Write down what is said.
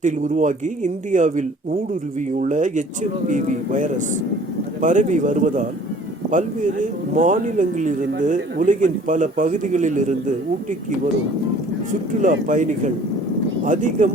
உருவாகி இந்தியாவில் ஊடுருவியுள்ள HMPV virus பரவி வருவதால் பல்வேறு மாநிலங்களிலிருந்து உலகின் பல பகுதிகளிலிருந்து ஊட்டிக்கு வரும் சுற்றுலா பயணிகள் அதிகம்.